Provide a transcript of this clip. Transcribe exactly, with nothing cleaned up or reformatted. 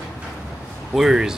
Where is